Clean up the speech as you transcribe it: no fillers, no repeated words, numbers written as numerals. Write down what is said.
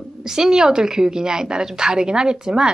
시니어들 교육이냐에 따라 좀 다르긴 하겠지만.